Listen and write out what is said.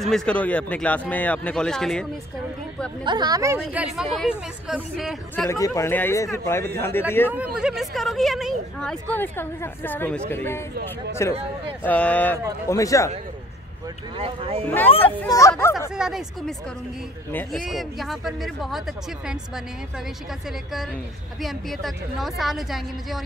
Miss करोगे अपने class में या अपने कॉलेज के लिए? मिस करूंगी अपने। और हाँ, मैं गरिमा को भी मिस करूंगी। लड़की पढ़ने आई है, सिर्फ पढ़ाई पर ध्यान देती है। मुझे मिस करोगी या नहीं? हाँ, इसको मिस करूंगी सबसे ज़्यादा। इसको मिस करेगी। चलो उमेशा, मैं सबसे ज़्यादा इसको मिस करूंगी। ये यहाँ पर मेरे बहुत अच्छे फ्रेंड्स बने हैं, प्रवेशिका से लेकर अभी MPA तक 9 साल हो जाएंगे मुझे और।